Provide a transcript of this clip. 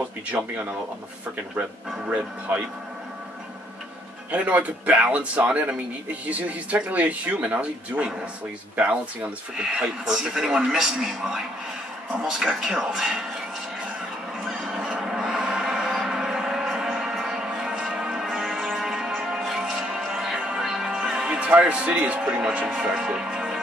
Supposed to be jumping on the freaking red pipe. I didn't know I could balance on it. I mean, he's technically a human. How's he doing this? Like, he's balancing on this freaking pipe perfectly. See if anyone missed me while I almost got killed. The entire city is pretty much infected.